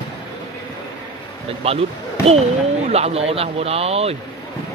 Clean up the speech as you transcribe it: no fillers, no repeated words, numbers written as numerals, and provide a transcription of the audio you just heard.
ដេញបាល់លូតអូឡើងល្អណាស់បងប្អូនអើយ។